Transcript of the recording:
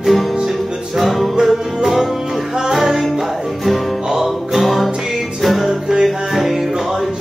ฉันก็ทำมันหล่นหายไป อ้อมกอดที่เธอเคยให้รอย